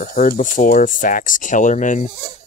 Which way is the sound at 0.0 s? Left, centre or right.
Left.